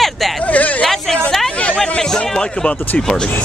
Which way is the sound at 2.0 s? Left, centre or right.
Centre.